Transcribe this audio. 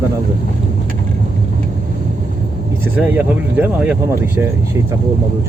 Aldı. İstese yapabilirdi ama yapamadı işte, şey tapu olmadığı için.